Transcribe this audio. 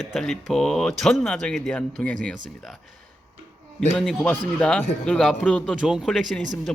메탈리퍼 전 나정에 대한 동영상이었습니다. 민호님 고맙습니다. 그리고 앞으로도 또 좋은 콜렉션이 있으면 좀.